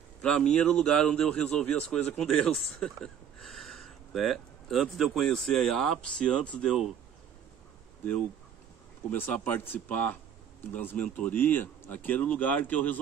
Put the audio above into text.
Para mim era o lugar onde eu resolvia as coisas com Deus, né? Antes de eu conhecer a IAPSI, antes de eu começar a participar das mentorias, aqui era o lugar que eu